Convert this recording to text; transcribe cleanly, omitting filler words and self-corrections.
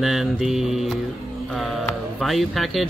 Then the Vayu package.